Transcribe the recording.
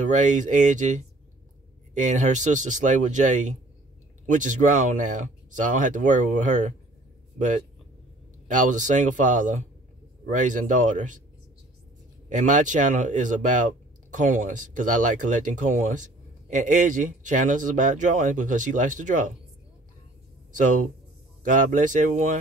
Raise Edgy and her sister Slay with Jay, which is grown now, so I don't have to worry with her. But I was a single father raising daughters. And my channel is about coins because I like collecting coins. And Edgy channel is about drawing because she likes to draw. So God bless everyone.